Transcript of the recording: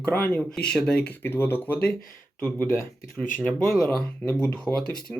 Кранів і ще деяких підводок води. Тут буде підключення бойлера, не буду ховати в стіну.